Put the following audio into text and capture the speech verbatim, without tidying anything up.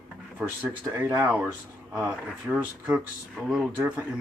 for six to eight hours. Uh, if yours cooks a little different, you